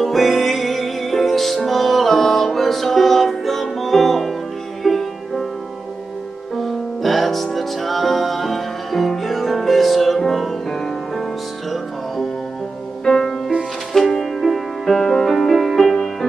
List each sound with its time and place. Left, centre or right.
0.0 s music: centre
6.5 s music: centre
13.0 s music: centre